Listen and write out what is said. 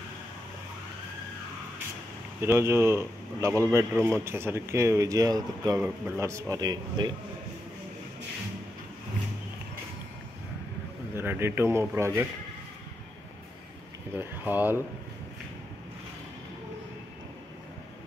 ఈరోజు double bedroom వచ్చేసరికి Vijayadurga builders వారి ఇది ready to move project. ఇది హాల్.